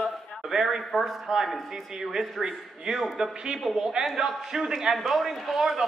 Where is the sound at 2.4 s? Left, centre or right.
Centre.